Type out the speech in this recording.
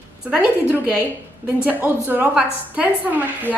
Zadanie tej drugiej będzie odwzorować ten sam makijaż.